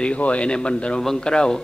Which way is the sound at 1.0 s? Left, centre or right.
Centre.